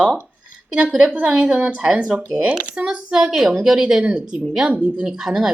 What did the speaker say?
그냥 그래프상에서는 자연스럽게 스무스하게 연결이 되는 느낌이면 미분이 가능할.